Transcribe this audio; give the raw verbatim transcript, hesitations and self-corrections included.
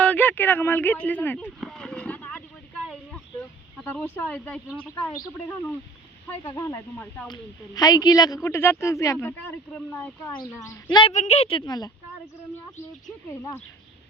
घ्या की का, मला घेतलीच नाही. आता आधी मध्ये काय नाही असतं, आता रोज शाळेत जायचं ना, आता काय कपडे घालून हाय का घालाय तुम्हाला टावून तरी? हाय की का, कुठे जातोच की आपण. कार्यक्रम नाही, काय नाही. नाही, पण घ्यायचेत मला. कार्यक्रम हे असले ठीक आहे ना.